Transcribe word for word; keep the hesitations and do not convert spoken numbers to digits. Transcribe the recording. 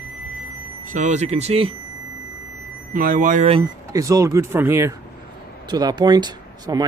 So as you can see, my wiring is all good from here to that point. So my